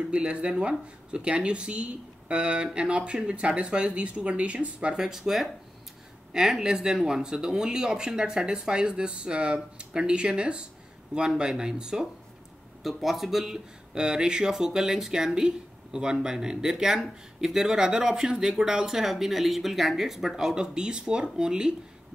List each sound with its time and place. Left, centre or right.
0.1 s speech: right
12.8 s speech: centre